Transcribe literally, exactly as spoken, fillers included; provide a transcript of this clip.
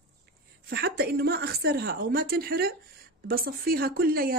فحتى إنه ما أخسرها أو ما تنحرق بصفيها كلها.